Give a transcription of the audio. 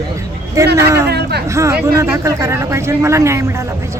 त्यांना हां गुन्हा दाखल करायला पाहिजे, मला न्याय मिळाला पाहिजे.